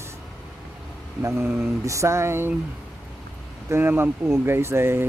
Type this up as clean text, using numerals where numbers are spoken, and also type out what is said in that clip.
Ng design. Ito naman po guys ay